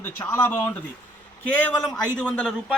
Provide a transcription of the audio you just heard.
చాలా బాగుంటుంది. కేవలం 500 రూపాయలు.